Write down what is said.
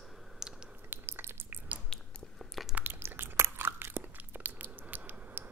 (no speech)